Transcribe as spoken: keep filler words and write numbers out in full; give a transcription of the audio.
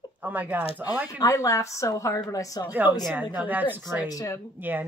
Oh my God. So all I can. I laughed so hard when I saw those in Oh yeah, the no, that's clearance great. section. Yeah.